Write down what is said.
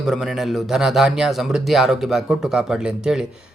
ಮನೆಯಲ್ಲೂ ಧನ ಧಾನ್ಯ ಸಮೃದ್ಧಿ ಆರೋಗ್ಯ ಭಾಗ್ಯ ಕೊಟ್ಟು ಕಾಪಾಡಲಿ ಅಂತೇಳಿ.